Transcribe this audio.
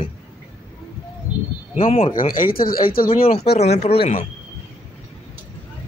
No, amor, ahí está el dueño de los perros, no hay problema.